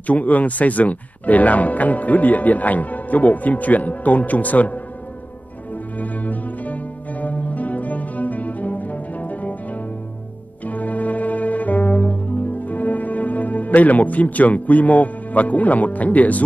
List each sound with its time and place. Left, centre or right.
0.0 s speech: left
5.9 s music: left
10.6 s music: left